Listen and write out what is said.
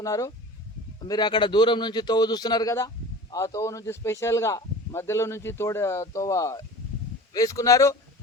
మీరు అక్కడ దూరం నుంచి తోవ చూస్తున్నారు కదా, ఆ తోవ నుంచి స్పెషల్గా మధ్యలో నుంచి తోవ వేసుకున్నారు.